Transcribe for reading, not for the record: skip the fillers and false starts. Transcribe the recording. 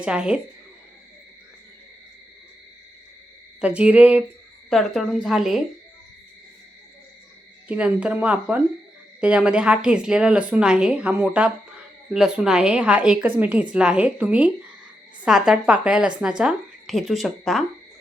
आहेत. तर जिरे तडतडून झाले की नंतर मग आपण त्याच्यामध्ये हा ठेचलेला लसूण आहे, हा मोठा लसूण आहे, हा एकच मी ठेचला आहे. तुम्ही 7-8 पाकळ्या लसणाच्या ठेचू शकता.